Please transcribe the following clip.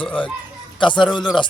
কাছাড়ে হইলো রাস্তা।